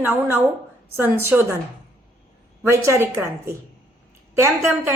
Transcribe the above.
નવું નવું સંશોધન, વૈચારિક ક્રાંતિ. તેમ તેમ.